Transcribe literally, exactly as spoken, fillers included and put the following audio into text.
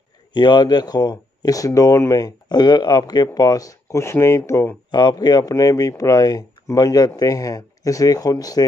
याद रखो, इस दौर में अगर आपके पास कुछ नहीं तो आपके अपने भी पराए बन जाते हैं। इसलिए खुद से।